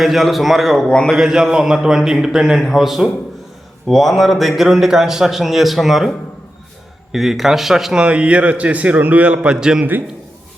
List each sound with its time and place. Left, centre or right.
0.0 s a man's voice: centre
0.9 s speech: centre
1.1 s a man's voice: centre
8.0 s a man's voice: centre